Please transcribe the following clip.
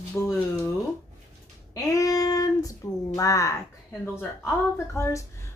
Blue, and black. And those are all of the colors.